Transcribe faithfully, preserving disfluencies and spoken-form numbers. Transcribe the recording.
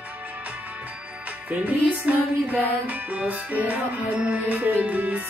Feliz Navidad, próspero año feliz.